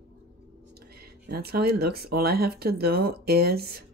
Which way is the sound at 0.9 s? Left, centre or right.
Right.